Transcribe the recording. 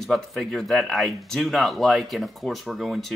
About the figure that I do not like, and of course we're going to